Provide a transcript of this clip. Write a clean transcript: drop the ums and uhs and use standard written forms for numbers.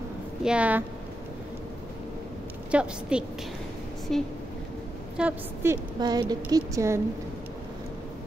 Yeah. Chopstick. See? Chopstick by the kitchen.